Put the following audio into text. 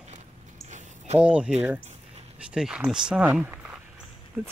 Hole here is taking the sun.